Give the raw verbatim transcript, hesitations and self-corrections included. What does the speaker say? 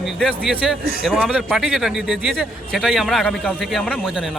নির্দেশ দিয়েছে এবং আমাদের পার্টি যেটা নির্দেশ দিয়েছে, সেটাই আমরা আগামীকাল থেকে আমরা ময়দানে।